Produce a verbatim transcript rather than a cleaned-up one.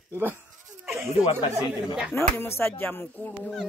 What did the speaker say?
Luli wabba ssente mmeka? Naye oli musajja mukulu.